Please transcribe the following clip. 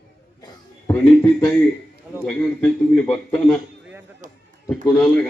प्रणितीताई झगडते, तुम्ही बघताना ते कुणाला.